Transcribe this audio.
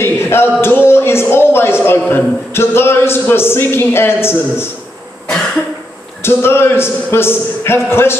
Our door is always open to those who are seeking answers, to those who have questions.